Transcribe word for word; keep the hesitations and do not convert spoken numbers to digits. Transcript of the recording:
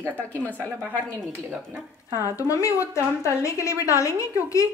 ताकि मसाला बाहर नहीं निकलेगा अपना। हाँ तो मम्मी वो हम तलने के लिए भी डालेंगे क्योंकि।